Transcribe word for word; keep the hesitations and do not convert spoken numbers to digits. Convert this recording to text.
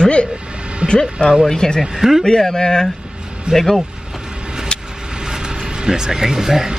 Drip. Drip. Oh, well, you can't see. Hmm? But yeah, man. There go. Yes, I can't get back.